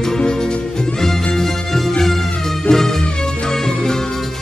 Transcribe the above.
(no speech)